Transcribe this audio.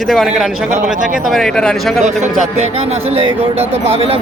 অনেকে রানী শঙ্কর বলে থাকে, তবে এটা রানী শঙ্কর বলতে কোনো জাত নেই। দেখান আসলে এই গরুটা তো পাবে না।